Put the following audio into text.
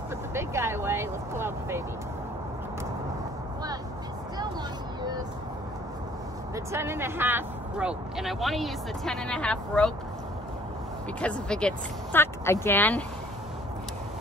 Put the big guy away. Let's pull out the baby. But I still want to use the 10.5 rope. And I want to use the 10.5 rope because if it gets stuck again,